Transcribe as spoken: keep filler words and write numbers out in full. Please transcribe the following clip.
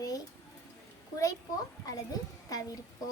குறைப்போம் அல்லது தவிர்ப்போம்.